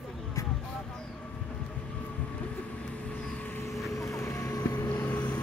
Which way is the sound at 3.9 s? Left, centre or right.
Left.